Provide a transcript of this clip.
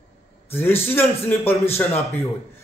રેસિડન્સની permission આપી હોય.